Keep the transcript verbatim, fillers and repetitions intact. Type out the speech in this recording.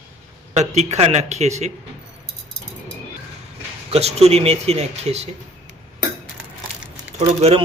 તીખા નાખીએ છીએ, કસ્તુરી મેથી નાખીએ છીએ, થોડો ગરમ.